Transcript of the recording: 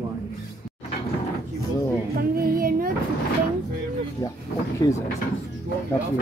So. Kommen wir hier nur zu trinken? Ja, und Käse essen.